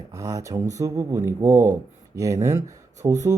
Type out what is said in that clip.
아, 정수 부분이고 얘는 소수.